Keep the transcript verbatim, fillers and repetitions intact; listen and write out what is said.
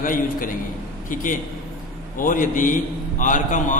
का यूज करेंगे, ठीक है। और यदि आर का मान।